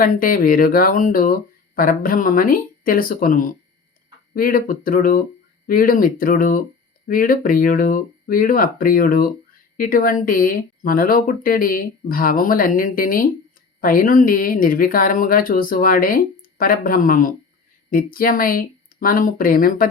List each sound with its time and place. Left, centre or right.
0.0 s speech: left